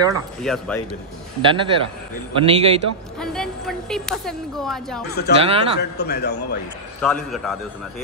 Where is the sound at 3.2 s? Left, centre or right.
Centre.